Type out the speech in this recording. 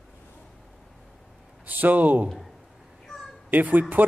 So, if we put